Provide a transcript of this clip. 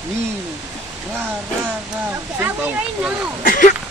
Miren, ra, ra, ra. Sí, vamos.